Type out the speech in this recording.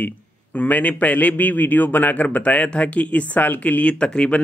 मैंने पहले भी वीडियो बनाकर बताया था कि इस साल के लिए तकरीबन